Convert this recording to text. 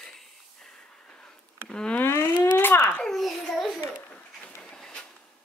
Mwah.